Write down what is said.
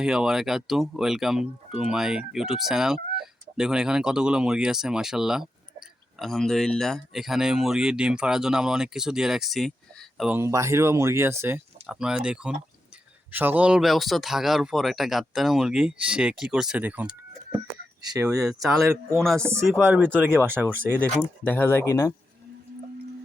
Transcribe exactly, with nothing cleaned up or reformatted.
বারাকাতু। Welcome to my YouTube channel. দেখুন, এখানে কতগুলো মুরগি আছে, মাশাল্লাহ, আলহামদুলিল্লাহ। এখানে মুরগি ডিম পাড়ার জন্য আমরা অনেক কিছু দিয়ে রাখছি এবং বাহিরেও মুরগি আছে। আপনারা দেখুন, সকল ব্যবস্থা থাকার পর একটা গাত্তানা মুরগি সে কি করছে দেখুন। সে ওই যে চালের কোনা সিপার ভিতরে গিয়ে বাসা করছে। এই দেখুন, দেখা যায় কি না।